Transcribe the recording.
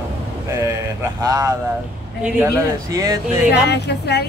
Rajadas, y ya la de 7. Y digamos que si